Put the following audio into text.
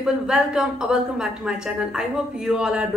People, welcome or welcome back to my channel. I hope you all are